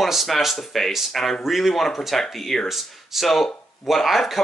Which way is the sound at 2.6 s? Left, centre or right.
Centre.